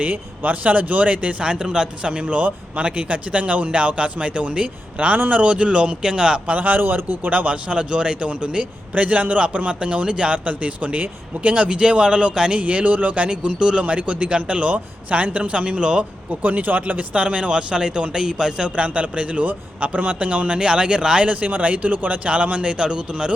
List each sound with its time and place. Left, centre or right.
0.0 s a man's voice: right
1.4 s a man's voice: right
4.9 s a man's voice: right; by 6.4 s centre
6.5 s a man's voice: right
12.5 s a man's voice: right
16.4 s a man's voice: right
17.2 s speech: right
18.8 s a man's voice: right
21.2 s a man's voice: right
22.8 s speech: right